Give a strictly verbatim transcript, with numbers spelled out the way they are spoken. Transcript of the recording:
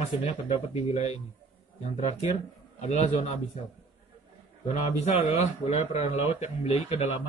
Masih banyak terdapat di wilayah ini. Yang terakhir adalah zona abisal. Zona abisal adalah wilayah perairan laut yang memiliki kedalaman.